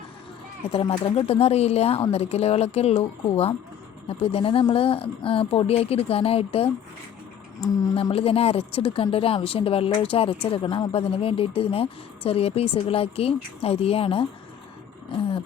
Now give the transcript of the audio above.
എത്രമാത്രം കിട്ടുമെന്ന് അറിയില്ല, 1.5 കിലോകളൊക്കെ ഉള്ളൂ കൂവ. അപ്പോൾ ഇതിനെ നമ്മൾ പൊടിയാക്കി എടുക്കാനായിട്ട് നമ്മളിതിനെ അരച്ചെടുക്കേണ്ട ഒരു ആവശ്യമുണ്ട്. വെള്ളമൊഴിച്ച് അരച്ചെടുക്കണം. അപ്പോൾ അതിന് വേണ്ടിയിട്ട് ഇതിനെ ചെറിയ പീസുകളാക്കി അരിയാണ്.